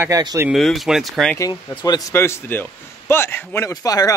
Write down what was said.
Actually moves when it's cranking. That's what it's supposed to do. But when it would fire up,